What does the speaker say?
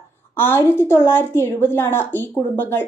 1970-ലാണ് ഈ കുടുംബങ്ങൾ